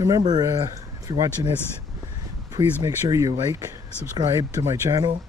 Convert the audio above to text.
Remember, if you're watching this, please make sure you like, subscribe to my channel.